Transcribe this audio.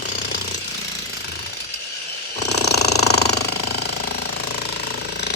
(no speech)